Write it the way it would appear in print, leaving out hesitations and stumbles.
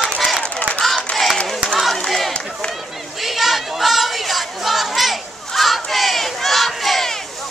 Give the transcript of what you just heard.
Offense! Offense! We got the ball, we got the ball, hey! Offense! Offense!